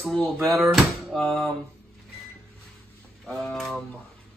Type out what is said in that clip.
A little better.